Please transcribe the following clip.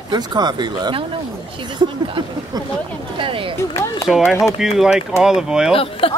There's coffee left. No, no, she just won coffee. Hello again. So I hope you like olive oil.